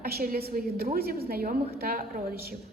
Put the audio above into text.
А ще й для своїх друзів, знайомих та родичів.